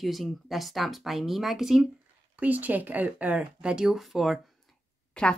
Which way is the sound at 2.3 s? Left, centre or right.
Right.